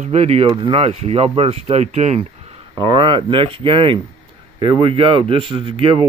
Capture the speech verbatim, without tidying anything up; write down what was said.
Video tonight, so y'all better stay tuned. All right, next game. Here we go. This is the giveaway.